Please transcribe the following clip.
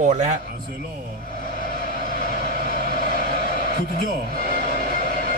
ดเลยฮะ อาเซโล คูตินโญ่